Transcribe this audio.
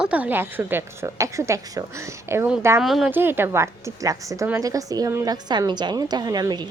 তাহলে 100-তে 100, 100-তে 100। এবং দাম অনুযায়ী এটা ওয়ার্থ it লাগছে। তোমাদের কাছে কেমন লাগছে আমি জানি না, তাহলে আমি।